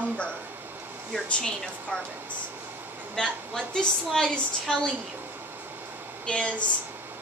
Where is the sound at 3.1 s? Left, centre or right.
Centre.